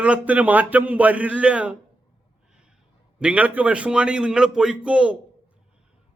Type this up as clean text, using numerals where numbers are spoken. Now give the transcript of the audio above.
കേരളത്തിന് മാറ്റം വരില്ല. നിങ്ങൾക്ക് വിഷമമാണെങ്കിൽ നിങ്ങൾ പൊയ്ക്കോ.